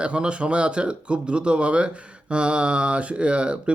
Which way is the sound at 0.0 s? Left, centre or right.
Right.